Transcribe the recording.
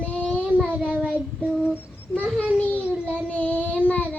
మరవద్దు, మహనీయులనే.